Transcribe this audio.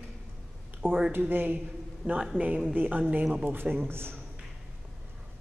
Or do they not name the unnameable things?